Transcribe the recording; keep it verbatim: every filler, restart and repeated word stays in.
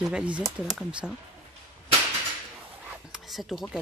De valisettes là, comme ça. sept euros.